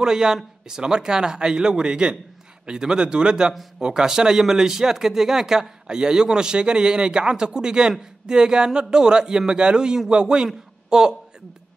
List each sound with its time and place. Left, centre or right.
0.0 s a man's voice: centre